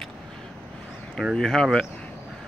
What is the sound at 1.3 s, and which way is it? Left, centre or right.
Speech, centre.